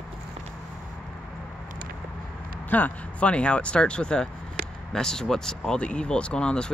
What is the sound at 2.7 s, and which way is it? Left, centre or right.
Speech, left.